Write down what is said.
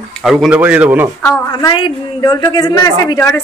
আৰু কোন যাব? এই যাব ন? অঁ, আমাৰ এই দলটো কেইজনমান আছে ভিতৰত।